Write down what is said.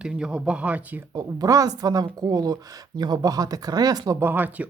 В нього багаті убранства навколо, в нього багате кресло, багаті.